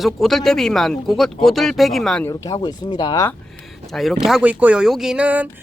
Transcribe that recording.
꼬들배기만 이렇게 하고 있습니다. 자, 이렇게 하고 있고요. 여기는.